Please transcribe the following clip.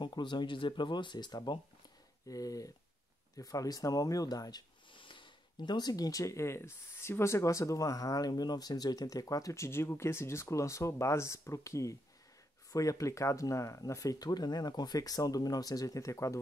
Conclusão e dizer para vocês, tá bom? Eu falo isso na maior humildade. Então é o seguinte, se você gosta do Van Halen, 1984, eu te digo que esse disco lançou bases para o que foi aplicado na feitura, né, na confecção do 1984 do